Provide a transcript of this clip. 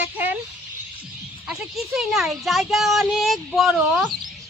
দেখেন, আসলে কিছুই নাই, জায়গা অনেক বড়।